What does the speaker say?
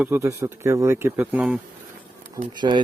Тут ось таке велике пятно виходить.